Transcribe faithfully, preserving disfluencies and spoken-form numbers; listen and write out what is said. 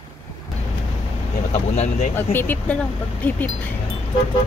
Hindi, matabunan mo din. Pagpipip na lang, pagpipip.